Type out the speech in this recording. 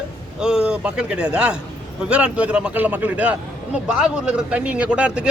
மக்கள் கிடையாதா? இப்போ வீராணத்தில் இருக்கிற மக்கள் கிடையாது. ரொம்ப பாகூரில் இருக்கிற தண்ணி இங்கே கொண்டாடுறதுக்கு.